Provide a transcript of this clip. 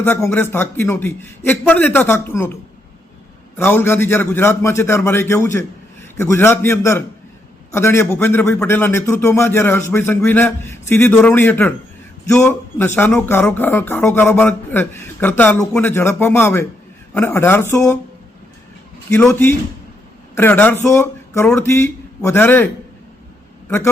કોંગ્રેસ થાકતી નહોતી, એક પણ નેતા થાકતો નહોતો. રાહુલ ગાંધી જ્યારે ગુજરાતમાં છે ત્યારે મારે એ કહેવું છે કે ગુજરાતની અંદર આદરણીય ભૂપેન્દ્રભાઈ પટેલના નેતૃત્વમાં જ્યારે હર્ષભાઈ સંઘવીના સીધી દોરવણી હેઠળ જો નશાનો કાળો કારોબાર કરતા લોકોને ઝડપવામાં આવે અને 1800 કિલોથી, અરે 1800 કરોડથી વધારે રકમ.